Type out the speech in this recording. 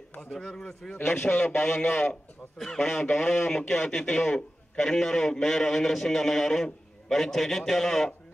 ఎలక్షన్లో భాగంగా మన గౌరవ ముఖ్య అతిథులు కరీంనగర్ మేయర్ రవీంద్ర సింగ్ అన్న గారు, మరి జగిత్యాల.